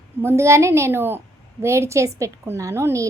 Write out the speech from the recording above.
ముందుగానే నేను వేడి చేసి పెట్టుకున్నాను.